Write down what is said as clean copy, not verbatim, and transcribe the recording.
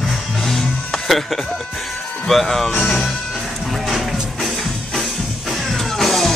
But.